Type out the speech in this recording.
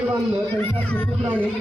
बांधलं त्यांच्या सुपुत्राने.